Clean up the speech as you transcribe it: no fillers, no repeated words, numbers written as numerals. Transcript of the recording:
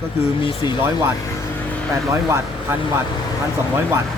ก็คือมี 400 วัตต์ 800 วัตต์ 1000 วัตต์ 1,200 วัตต์